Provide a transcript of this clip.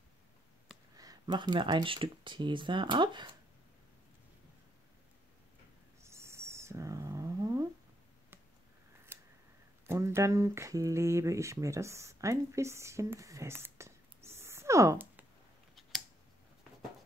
Machen wir ein Stück Tesa ab. So. Und dann klebe ich mir das ein bisschen fest. So.